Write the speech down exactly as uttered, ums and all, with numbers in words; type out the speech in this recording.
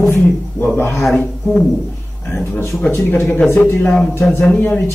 Wavuvi wa bahari kuu. Eh, tunashuka chini katika gazeti la Mtanzania.